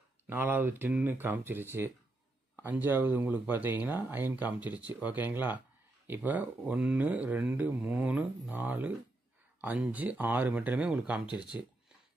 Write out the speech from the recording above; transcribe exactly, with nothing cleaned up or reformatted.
நாலாவது டின்னு காமிச்சிருச்சு. அஞ்சாவது உங்களுக்கு பார்த்தீங்கன்னா அயன் காமிச்சிருச்சு. ஓகேங்களா? இப்போ ஒன்று ரெண்டு மூணு நாலு அஞ்சு ஆறு மெட்டலுமே உங்களுக்கு காமிச்சிருச்சு.